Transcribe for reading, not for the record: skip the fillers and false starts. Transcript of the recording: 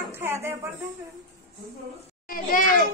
খায়া দেওয়ার পর দেখেন।